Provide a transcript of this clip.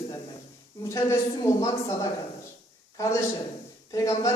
Göstermek, mütebessüm olmak sadakadır. Kardeşlerim, Peygamber